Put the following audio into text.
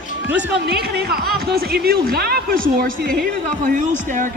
Dat is van 998, dat is Emiel Ravenshorst, die de hele dag al heel sterk